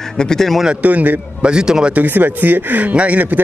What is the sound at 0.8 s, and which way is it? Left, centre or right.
Speech, right.